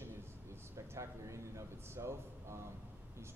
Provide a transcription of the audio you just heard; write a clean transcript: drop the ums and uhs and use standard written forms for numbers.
Is spectacular in and of itself. He's